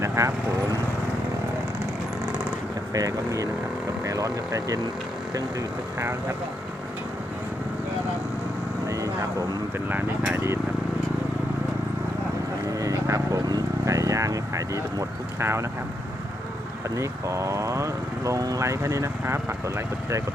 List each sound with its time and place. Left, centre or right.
0.0 s vehicle: right
2.9 s speech: right
8.9 s vehicle: right
10.3 s speech: right
12.7 s vehicle: right
16.9 s speech: right
18.6 s speech: right